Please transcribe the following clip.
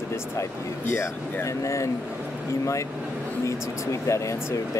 To this type use. Yeah. And then you might need to tweak that answer.